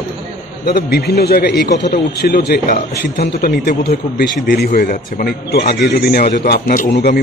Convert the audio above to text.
দাদা, বিভিন্ন জায়গায় এই কথাটা উঠছিল যে সিদ্ধান্তটা নিতে বোধহয় খুব বেশি দেরি হয়ে যাচ্ছে, মানে একটু আগে যদি নেওয়া যেত। আপনার অনুগামী।